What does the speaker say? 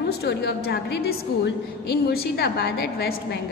True story of Jagriti School in Murshidabad at West Bengal.